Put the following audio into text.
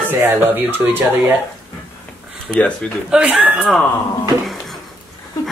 Say I love you to each other yet? Yes, we do. Aww.